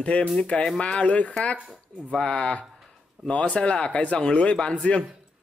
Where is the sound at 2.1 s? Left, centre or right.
Centre.